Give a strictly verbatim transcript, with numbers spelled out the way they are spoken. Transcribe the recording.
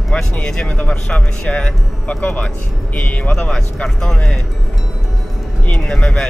Właśnie jedziemy do Warszawy się pakować i ładować kartony i inne mebele.